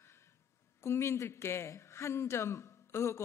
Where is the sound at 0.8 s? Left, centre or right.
Left.